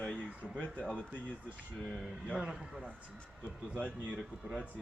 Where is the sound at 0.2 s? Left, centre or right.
Right.